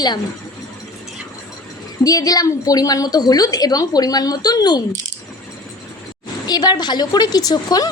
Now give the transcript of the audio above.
দিয়ে দিলাম পরিমাণ মতো হলুদ এবং পরিমাণ মতো নুন। এবার ভালো করে কিছুক্ষণ।